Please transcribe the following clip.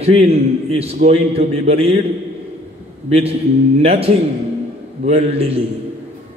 Queen is going to be buried with nothing worldly.